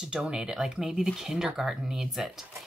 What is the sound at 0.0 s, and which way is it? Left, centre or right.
Speech, centre.